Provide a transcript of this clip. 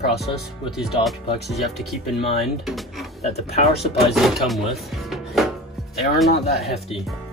Process with these Optiplex is you have to keep in mind that the power supplies they come with, they are not that hefty.